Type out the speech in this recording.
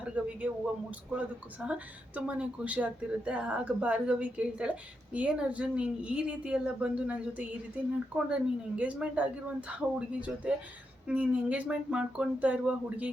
ಭಾರ್ಗವಿಗೆ ಹೂವು ಮುಡ್ಸ್ಕೊಳ್ಳೋದಕ್ಕೂ ಸಹ ತುಂಬಾ ಖುಷಿ ಆಗ್ತಿರುತ್ತೆ. ಆಗ ಭಾರ್ಗವಿ ಕೇಳ್ತಾಳೆ, ಏನು ಅರ್ಜುನ್, ನೀನು ಈ ರೀತಿ ಎಲ್ಲ ಬಂದು ನನ್ನ ಜೊತೆ ಈ ರೀತಿ ನಡ್ಕೊಂಡ್ರೆ, ನೀನು ಎಂಗೇಜ್ಮೆಂಟ್ ಆಗಿರುವಂತಹ ಹುಡುಗಿ ಜೊತೆ, ನೀನು ಎಂಗೇಜ್ಮೆಂಟ್ ಮಾಡ್ಕೊತಾ ಇರುವ ಹುಡುಗಿ.